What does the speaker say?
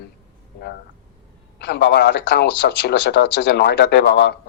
বাবার আরেকখানা উৎসব ছিল, সেটা হচ্ছে যে নয়ডাতে বাবা।